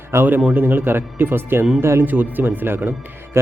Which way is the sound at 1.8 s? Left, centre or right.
Right.